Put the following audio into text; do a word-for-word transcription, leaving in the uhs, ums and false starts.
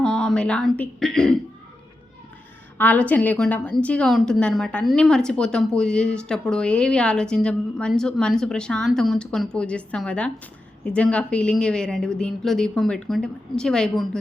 ఎలాంటి ఆలోచన లేకుండా మంచిగా ఉంటుందన్నమాట. అన్నీ మర్చిపోతాం పూజ చేసేటప్పుడు, ఏవి ఆలోచించం, మనసు మనసు ప్రశాంతంగా ఉంచుకొని పూజ చేస్తాం కదా. నిజంగా ఫీలింగే వేరండి. దీంట్లో దీపం పెట్టుకుంటే మంచి వైబ్ ఉంటుంది.